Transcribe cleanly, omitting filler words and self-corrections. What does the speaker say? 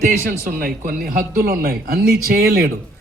Limitations ఉన్నాయి, కొన్ని హద్దులు ఉన్నాయి, అన్నీ చేయలేడు.